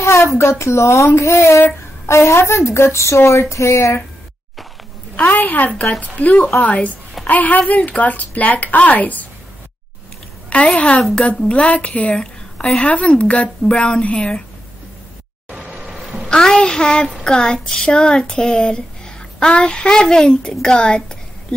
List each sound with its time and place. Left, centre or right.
0.0 s a woman's voice: left
2.0 s a woman's voice: left
5.1 s a woman's voice: left
10.8 s a woman's voice: left
15.5 s vehicle: centre
16.3 s speech: centre